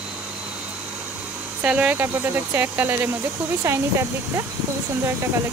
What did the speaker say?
সালোয়ারের কাপড়টা থাকছে এক কালারের মধ্যে, খুবই শাইনি ফ্যাব্রিকটা, খুবই সুন্দর একটা কালেকশন।